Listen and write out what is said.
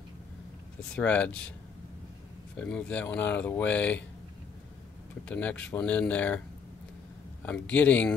the threads. If I move that one out of the way, put the next one in there, I'm getting